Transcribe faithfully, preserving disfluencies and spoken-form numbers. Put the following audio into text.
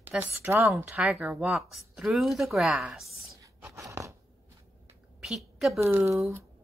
The strong tiger walks through the grass. Peekaboo.